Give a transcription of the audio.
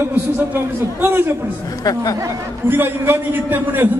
수석 가면서 떨어져 버렸어요. 우리가 인간이기 때문에.